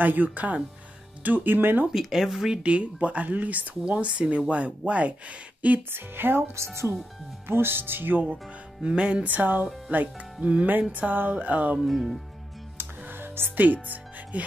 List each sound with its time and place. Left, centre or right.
0.0 s speech: right
1.9 s speech: centre
2.6 s speech: right
3.8 s speech: right
5.9 s speech: right
6.5 s speech: right
7.4 s speech: right
8.8 s speech: right
11.8 s speech: centre
12.7 s music: right